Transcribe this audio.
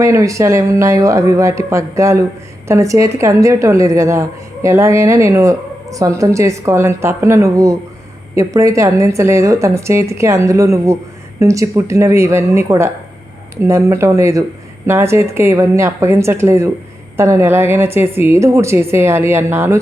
విషయాలు ఏమున్నాయో అవి వాటి పగ్గాలు తన చేతికి అందేయటం లేదు కదా. ఎలాగైనా నేను సొంతం చేసుకోవాలని తపన నువ్వు ఎప్పుడైతే అందించలేదో తన చేతికి అందులో నువ్వు నుంచి పుట్టినవి ఇవన్నీ కూడా నమ్మటం లేదు, నా చేతికే ఇవన్నీ అప్పగించట్లేదు, తనని ఎలాగైనా చేసి ఏదో ఒకటి చేసేయాలి అన్న ఆలోచన.